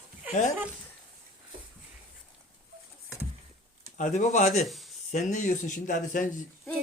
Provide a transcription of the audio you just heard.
He? Hadi baba hadi. Sen ne yiyorsun şimdi? Hadi sen.